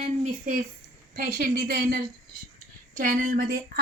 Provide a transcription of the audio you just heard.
Mrs fashion designer चॅनलमध्ये.